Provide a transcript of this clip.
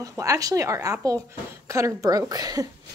Well, actually our apple cutter broke.